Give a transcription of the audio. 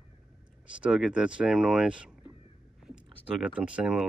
Still get that same noise. Still got them same little